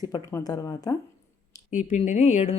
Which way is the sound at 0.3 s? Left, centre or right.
Centre.